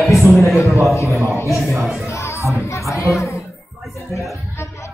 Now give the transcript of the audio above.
सुनने लगे प्रभु आपकी महिमा यीशु के नाम से, आमीन। आगे बढ़ो।